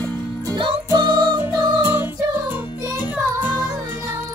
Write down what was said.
Longpong nong chuk ten ba.